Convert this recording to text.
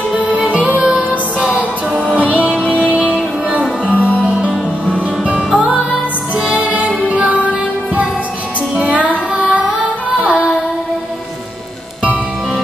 You said don't leave me alone, but all that's dead and gone and past tonight.